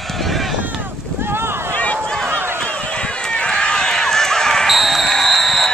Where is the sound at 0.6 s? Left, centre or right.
Right.